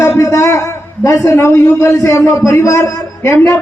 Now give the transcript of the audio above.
પિતા 10 નવયુગલ છે, એમનો પરિવાર, એમના.